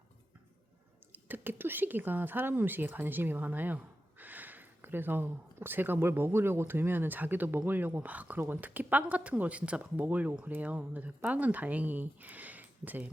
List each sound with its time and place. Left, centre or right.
1.1 s speech: right